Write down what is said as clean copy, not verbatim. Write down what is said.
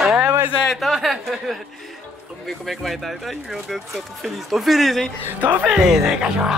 É, mas é, então... Vamos ver como é que vai dar. Ai, meu Deus do céu, tô feliz. Tô feliz, hein? Tô feliz, hein, cachorro?